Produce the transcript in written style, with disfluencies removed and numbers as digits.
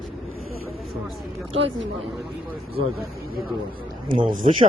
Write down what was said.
Хто знімає? Ззаді, від вас. Ну, звичайно.